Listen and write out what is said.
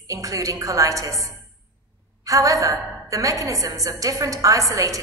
including colitis. However, the mechanisms of different isolated